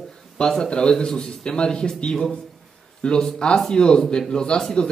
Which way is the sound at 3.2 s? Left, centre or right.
Centre.